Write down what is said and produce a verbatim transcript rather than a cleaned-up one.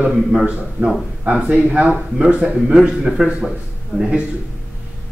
MRSA. No, I'm saying how MRSA emerged in the first place in the history.